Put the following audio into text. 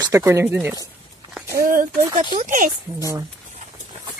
Такой нигде нет. Только тут есть? Да.